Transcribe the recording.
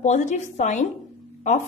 Positive sign of